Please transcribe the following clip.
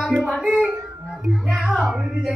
Mani. Ya, oh, ini.